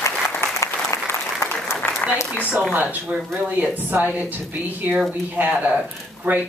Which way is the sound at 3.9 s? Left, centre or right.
Right.